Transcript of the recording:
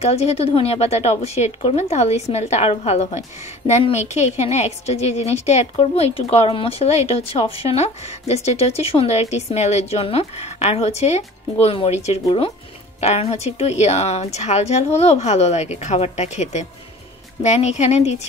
যেহেতু ধনিয়া পাতাটা অবশ্যই অ্যাড করবেন, তাহলে স্মেলটা আরও ভালো হয়। দেন মেখে এখানে এক্সট্রা যে জিনিসটা অ্যাড করব একটু গরম মশলা, এটা হচ্ছে অপশনাল, জাস্ট এটা হচ্ছে সুন্দর একটি স্মেলের জন্য। আর হচ্ছে গোলমরিচের গুঁড়ো, কারণ হচ্ছে একটু ঝাল ঝাল হলেও ভালো লাগে খাবারটা খেতে। দেন এখানে দিচ্ছি।